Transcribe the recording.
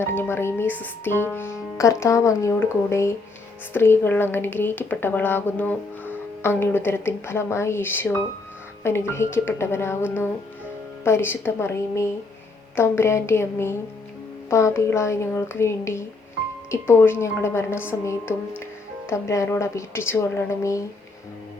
നിറഞ്ഞ മറിയമേ സ്വസ്തി, കർത്താവ് അങ്ങയോട് കൂടെ, സ്ത്രീകൾ അങ്ങ് അനുഗ്രഹിക്കപ്പെട്ടവളാകുന്നു. അങ്ങയുടെ ഉദരത്തിൻ ഫലമായി ഈശോ അനുഗ്രഹിക്കപ്പെട്ടവനാകുന്നു. പരിശുദ്ധ മറിയമേ, തമ്പുരാന്റെ അമ്മേ, പാപികളായ ഞങ്ങൾക്ക് വേണ്ടി ഇപ്പോഴും ഞങ്ങളുടെ മരണസമയത്തും തമ്പുരാനോട് അപേക്ഷിച്ചു കൊള്ളണമേ.